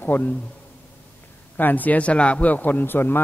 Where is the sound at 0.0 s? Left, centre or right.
Left.